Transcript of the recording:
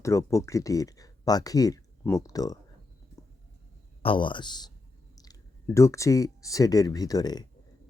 প্রকৃতির পাখির মুক্ত আওয়াজ। ঢুকছি শেডের ভিতরে।